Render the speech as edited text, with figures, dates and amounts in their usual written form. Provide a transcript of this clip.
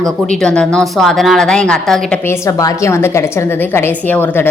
நாங்கள் கூட்டிகிட்டு வந்திருந்தோம். ஸோ அதனால தான் எங்கள் அத்தா கிட்ட பேசுகிற பாக்கியம் வந்து கிடச்சிருந்தது கடைசியாக ஒரு தடவை.